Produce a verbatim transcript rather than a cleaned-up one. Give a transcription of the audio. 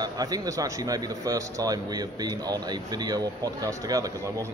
I think this actually may be the first time we have been on a video or podcast together, because I wasn't